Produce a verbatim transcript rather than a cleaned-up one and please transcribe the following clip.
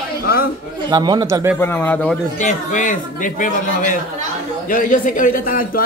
¿Ah? La mona tal vez puede enamorar de vos, dice. Después, después vamos a ver. Yo, yo sé que ahorita están actuando.